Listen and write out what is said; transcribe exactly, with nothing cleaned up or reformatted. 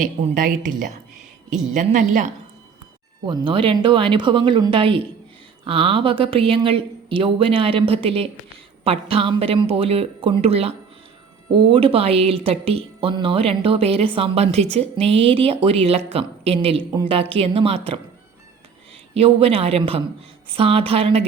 ഉണ്ടായിട്ടില്ല. ഇല്ലെന്നല്ല, ഒന്നോ രണ്ടോ അനുഭവങ്ങളുണ്ടായി. ആ വക പ്രിയങ്ങൾ യൗവനാരംഭത്തിലെ പട്ടാമ്പരം പോലെ കൊണ്ടുള്ള ഓടുപായയിൽ തട്ടി ഒന്നോ രണ്ടോ പേരെ സംബന്ധിച്ച് നേരിയ ഒരിളക്കം എന്നിൽ ഉണ്ടാക്കിയെന്ന് മാത്രം. യൗവനാരംഭം സാധാരണ.